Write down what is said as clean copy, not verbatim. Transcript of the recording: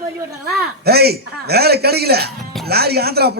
வண்டி ஓட்டுறாங்களா? ஏய், வேலை கிடைக்கல, லாரி ஆந்திரா.